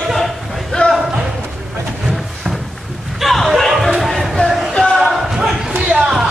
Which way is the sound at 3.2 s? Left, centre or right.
Centre.